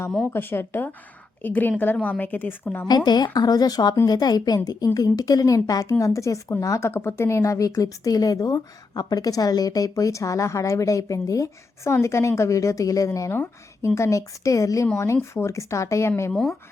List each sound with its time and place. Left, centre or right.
0.3 s a woman's voice: left
2.8 s a woman's voice: left
4.9 s a woman's voice: left
13.8 s a woman's voice: left
16.3 s speech: centre